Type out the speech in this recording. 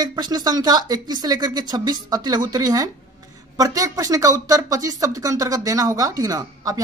प्रश्न संख्या 21 से लेकर के 26 अति लघुत्तरीय हैं। प्रत्येक प्रश्न का उत्तर 25 शब्द के अंतर्गत देना होगा, ठीक ना। आप।